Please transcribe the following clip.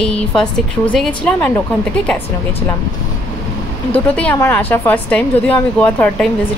এই ফার্স্টে ক্রুজে গেছিলাম অ্যান্ড ওখান থেকে ক্যাসিনো গেছিলাম। দুটোতেই আমার আসা ফার্স্ট টাইম, যদিও আমি গোয়া third time visit.